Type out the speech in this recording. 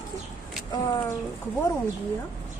Кворум є.